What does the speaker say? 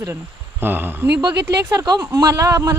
हां हां मी बघितले एकसारखं, मला.